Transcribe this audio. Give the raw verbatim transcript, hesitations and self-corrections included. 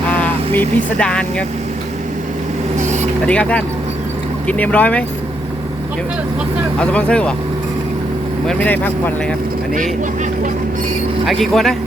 อ่ามีพิสดารครับ สวัสดีครับท่าน กินเอ็มร้อยไหม เอาสปอนเซอร์เหรอ เหมือนไม่ได้พักผ่อนเลยครับ อันนี้ อากี่คนนะ